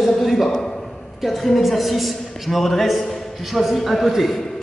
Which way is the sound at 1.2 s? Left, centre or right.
Centre.